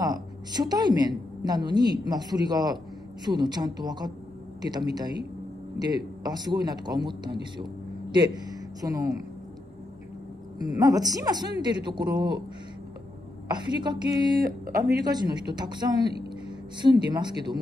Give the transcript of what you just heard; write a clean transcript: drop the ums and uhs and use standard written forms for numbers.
初対面なのに、まあ、それがそういうのちゃんと分かってたみたいで、あ、すごいなとか思ったんですよ。で、まあ、私今住んでるところ、アフリカ系アメリカ人の人たくさん住んでますけども。